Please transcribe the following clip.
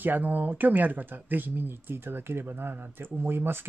興味ある方、ぜひ見に行っていただければな、なんて思いますけ。